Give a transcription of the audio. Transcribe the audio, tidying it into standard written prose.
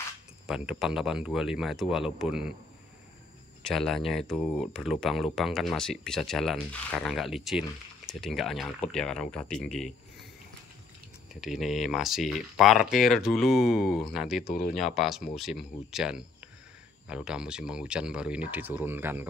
Ban depan 825 itu walaupun jalannya itu berlubang-lubang kan masih bisa jalan karena nggak licin, jadi nggak nyangkut ya karena udah tinggi. Jadi ini masih parkir dulu, nanti turunnya pas musim hujan. Kalau udah musim penghujan baru ini diturunkan.